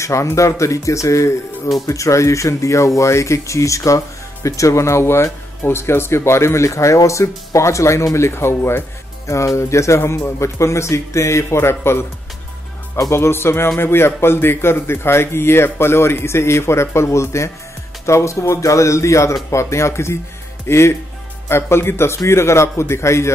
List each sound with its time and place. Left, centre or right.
0.0 s speech: left
9.3 s speech: left
13.1 s speech: left